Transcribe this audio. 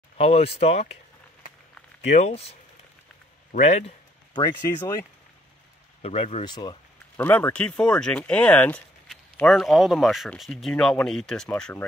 Hollow stalk, gills, red, breaks easily, the red Russula. Remember, keep foraging and learn all the mushrooms. You do not want to eat this mushroom right